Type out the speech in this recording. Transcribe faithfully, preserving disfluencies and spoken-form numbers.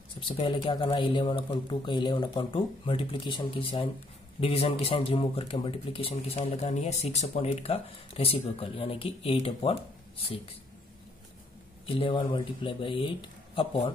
सबसे पहले क्या करना है, eleven upon two का eleven upon two, multiplication की साइन, डिवीजन की साइन रिमूव करके मल्टीप्लिकेशन की साइन लगानी है। Six upon eight का रेसिप्रोकल यानी कि eight upon six, eleven multiply by eight upon.